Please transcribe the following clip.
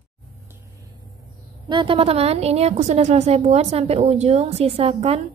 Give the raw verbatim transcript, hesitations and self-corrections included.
Nah teman-teman, ini aku sudah selesai buat sampai ujung, sisakan.